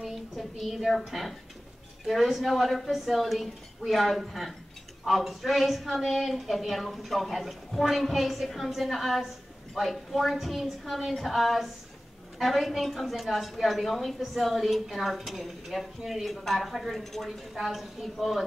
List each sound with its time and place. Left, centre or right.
0.0 s a woman's voice: centre